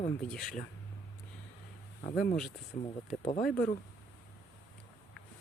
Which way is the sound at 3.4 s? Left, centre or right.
Centre.